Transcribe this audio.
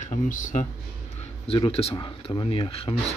509 85.